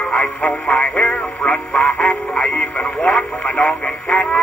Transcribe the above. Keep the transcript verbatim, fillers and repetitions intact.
I comb my hair, brush my hat, I even walk my dog and cat.